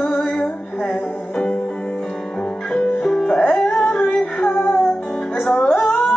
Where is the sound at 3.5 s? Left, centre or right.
Centre.